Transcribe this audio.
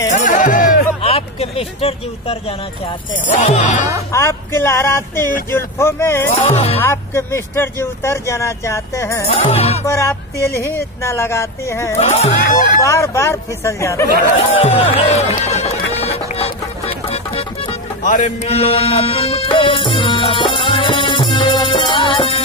आपके मिस्टर जी उतर जाना चाहते हैं, आपके लहराती हुई जुल्फों में आपके मिस्टर जी उतर जाना चाहते हैं, पर आप तेल ही इतना लगाती हैं वो बार बार फिसल जाते हैं। अरे मिलो ना तुमको।